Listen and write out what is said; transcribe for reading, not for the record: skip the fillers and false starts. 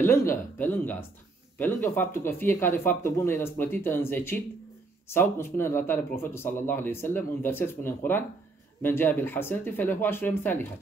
Pe lângă asta, pe lângă faptul că fiecare faptă bună e răsplătită înzecit, sau cum spune în relatare profetul sallallahu alaihi wasallam, în verset spune în Coran, Men jaa bil hasanati falahu ashru amthaliha.